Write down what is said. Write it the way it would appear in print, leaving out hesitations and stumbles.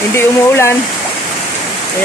Hindi umuulan.